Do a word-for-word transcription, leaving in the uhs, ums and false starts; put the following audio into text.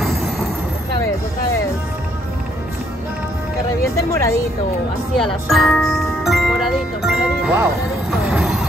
Otra vez, otra vez. Que reviente el moradito, así al azar. Moradito, moradito, Wow. moradito.